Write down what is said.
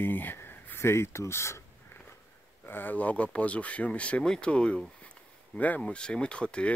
Feitos logo após o filme, sem muito, né, sem muito roteiro.